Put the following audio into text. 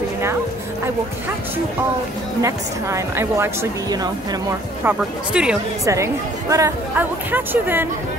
For you now, I will catch you all next time. I will actually be, you know, in a more proper studio setting. But I will catch you then.